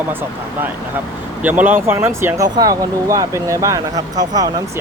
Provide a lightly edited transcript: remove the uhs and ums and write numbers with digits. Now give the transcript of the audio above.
มาสอบถามได้นะครับ เดี๋ยวมาลองฟังน้ำเสียงคร่าวๆกันดูว่าเป็นไงบ้างนะครับคร่าวๆน้ำเสียง